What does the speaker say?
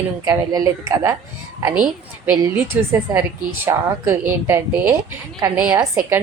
ఇంకా వెళ్ళలేదు కదా అని వెళ్ళి చూసేసరికి షాక్ ఏంటంటే కన్నయ్య సెకండ్.